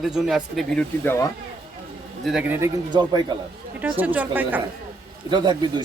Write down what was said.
জন্য আজকের এই ভিডিওটি দেওয়া। যে দেখেন, এটা কিন্তু জলপাই কালার, এটা হচ্ছে জলপাই কালার। হ্যাঁ। এটাও থাকবে।